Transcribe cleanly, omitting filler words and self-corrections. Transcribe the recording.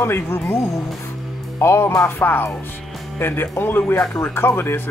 Going to remove all my files, and the only way I can recover this